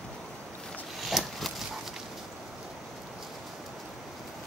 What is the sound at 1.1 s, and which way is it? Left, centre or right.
Horse, centre.